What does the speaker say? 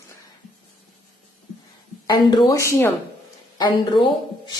Androecium, androecium.